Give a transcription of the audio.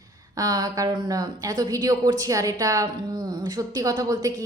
কারণ এত ভিডিও করছি আর এটা সত্যি কথা বলতে কি।